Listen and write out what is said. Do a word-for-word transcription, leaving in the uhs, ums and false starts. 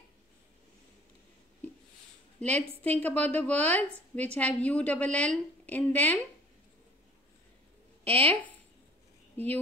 Let's think about the words which have U double L in them. F U.